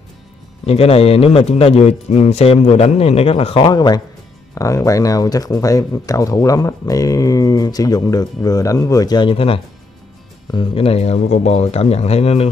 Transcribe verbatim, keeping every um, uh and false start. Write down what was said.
Nhưng cái này nếu mà chúng ta vừa xem vừa đánh thì nó rất là khó các bạn. Đó, các bạn nào chắc cũng phải cao thủ lắm á, mới sử dụng được vừa đánh vừa chơi như thế này. Ừ, cái này Vua Cò Bò cảm nhận thấy nó.